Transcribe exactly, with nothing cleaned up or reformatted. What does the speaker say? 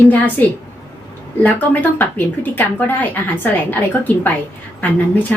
กินยาสิ แล้วก็ไม่ต้องปรับเปลี่ยนพฤติกรรมก็ได้อาหารแสลงอะไรก็กินไป อันนั้นไม่ใช่